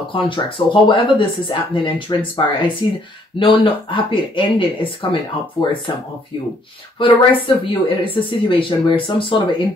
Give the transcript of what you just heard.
Contract. So however this is happening and transpiring, I see no happy ending is coming up for some of you. For the rest of you, it is a situation where some sort of